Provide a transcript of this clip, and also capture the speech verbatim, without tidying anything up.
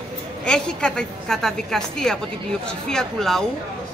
Έχει κατα... καταδικαστεί από την πλειοψηφία του λαού.